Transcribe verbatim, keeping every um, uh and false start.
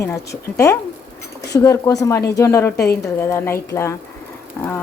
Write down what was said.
తినచ్చు. అంటే షుగర్ కోసం అని జొన్న రొట్టె తింటారు కదా నైట్లో.